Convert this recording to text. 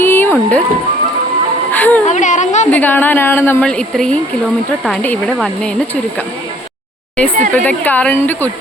ഉണ്ട്. ഇത് കാണാനാണ് നമ്മൾ ഇത്രയും കിലോമീറ്റർ താണ്ടി ഇവിടെ വന്നതെന്ന് ചുരുക്കം. ഇപ്പോഴത്തെ കറണ്ട്.